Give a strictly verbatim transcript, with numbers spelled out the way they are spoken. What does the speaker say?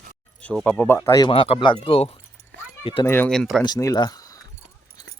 So pababa tayo, mga kablog ko. Ito na yung entrance nila.